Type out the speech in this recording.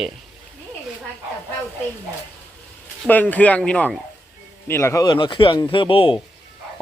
นี่เลยผัดกะเพราติ่ง เบิ่งเครื่องพี่น้อง นี่แหละเขาเอิ้นว่าเครื่องเทอร์โบ